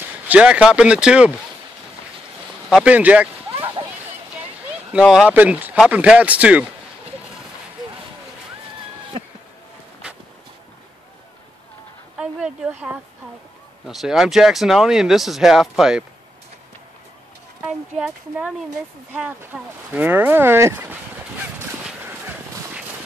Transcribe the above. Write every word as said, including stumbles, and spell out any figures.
Jack, hop in the tube. Hop in, Jack. No, hop in, hop in Pat's tube. I'm gonna do a half pipe. Now say, I'm Jackson Aune and this is half pipe. I'm Jackson Aune and this is half pipe. All right.